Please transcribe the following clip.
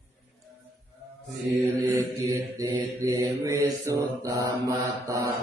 Sirikittipi visuddhā mātā.